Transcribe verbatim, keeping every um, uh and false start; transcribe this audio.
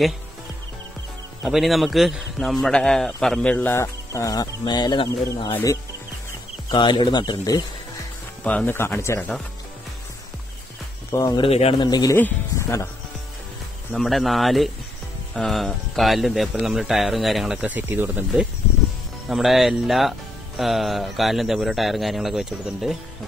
Okay, അപ്പോൾ ഇനി നമുക്ക് നമ്മുടെ പറമ്പിലുള്ള മേലെ നമ്മളൊരു നാല് കാലുകൾ നട്ടിട്ടുണ്ട്. അപ്പോൾ അതൊന്ന് കാണിച്ചു തരാം കേട്ടോ. അപ്പോൾ അങ്ങോട്ട് വരികയാണെന്നുണ്ടെങ്കിൽ കേട്ടോ, നമ്മുടെ നാല് കാലിലും ഇതേപോലെ നമ്മൾ ടയറും കാര്യങ്ങളൊക്കെ സെറ്റ് ചെയ്ത് കൊടുത്തിട്ടുണ്ട്. നമ്മുടെ എല്ലാ കാലിലും ഇതേപോലെ ടയറും കാര്യങ്ങളൊക്കെ വെച്ച് കൊടുത്തിട്ടുണ്ട്.